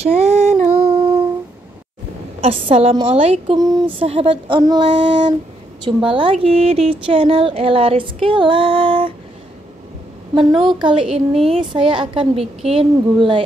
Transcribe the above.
Channel. Assalamualaikum sahabat online. Jumpa lagi di channel Ella Rizkila. Menu kali ini saya akan bikin gulai.